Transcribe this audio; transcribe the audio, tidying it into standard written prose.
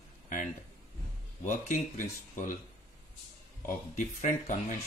and working principle of different conventional.